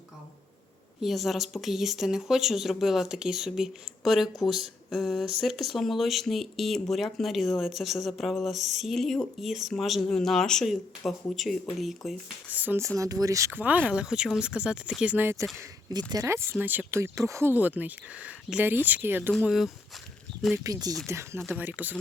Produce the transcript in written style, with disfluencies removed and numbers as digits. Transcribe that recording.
Я зараз, поки їсти не хочу, зробила такий собі перекус. Сир кисломолочний і буряк нарізала. Я це все заправила сіллю і смаженою нашою пахучою олійкою. Сонце на дворі шквар, але хочу вам сказати, такий, знаєте, вітерець, начебто й прохолодний. Для річки, я думаю, не підійде. Надо Варі позвонити.